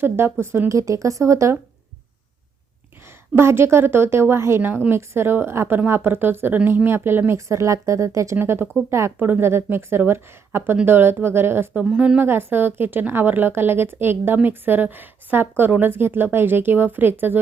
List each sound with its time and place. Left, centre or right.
0.0 s a woman's voice: right
0.7 s speech: right
3.3 s a woman's voice: right
4.6 s a woman's voice: right
8.4 s a woman's voice: right
11.7 s speech: centre
12.2 s a woman's voice: right